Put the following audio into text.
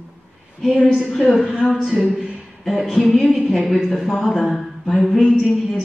Here is a clue of how to communicate with the Father by reading his